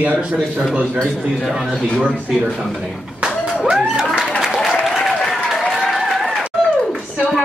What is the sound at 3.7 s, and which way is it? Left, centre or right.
Music, centre.